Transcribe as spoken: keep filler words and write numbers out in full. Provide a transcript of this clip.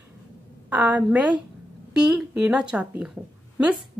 आ, मैं टी लेना चाहती हूँ। मिस।